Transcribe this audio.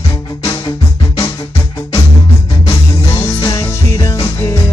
She walks like she don't care.